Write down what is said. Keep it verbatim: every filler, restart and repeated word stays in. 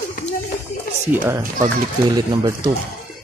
C R, public toilet number two.